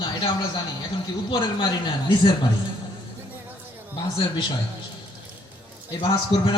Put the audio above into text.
এটা আমরা জানি। এখন কি উপরের মারি না নিচের মারি, বাহাসের বিষয়। এই বাহাস করবেন।